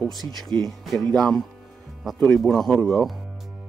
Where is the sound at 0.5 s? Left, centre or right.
Right.